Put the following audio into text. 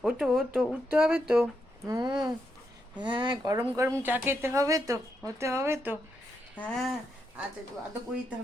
ওটো ওটো উঠতে হবে তো। হ্যাঁ, গরম গরম চা খেতে হবে তো, হতে হবে তো। হ্যাঁ, আচ্ছা, একটু আদর করে দিতে হবে।